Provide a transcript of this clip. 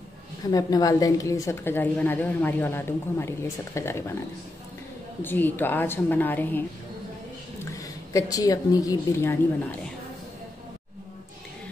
हमें अपने वालिदैन के लिए सदका जारी बना दे और हमारी औलादों को हमारे लिए सदका जारी बना दे। जी तो आज हम बना रहे हैं कच्ची यखनी की बिरयानी बना रहे हैं।